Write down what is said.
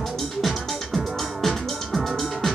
(no speech)